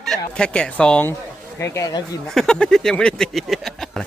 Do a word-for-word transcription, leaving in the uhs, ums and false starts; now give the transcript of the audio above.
แค่แกะซอง แค่แกะก็กินนะ ยังไม่ได้ตีอะไร